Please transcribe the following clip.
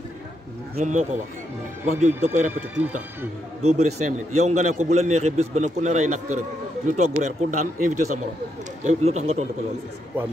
Moom moo ko wax. Wax jooju da koy répété tout le temps. Doo bëre 5 minutes. Yow nga ne ko bu la neexee bés ba na ku ne rey nag këram, ñu togg reer, ku daan invité sa morom. Yow lu tax nga tontu ko loolu? Waaw.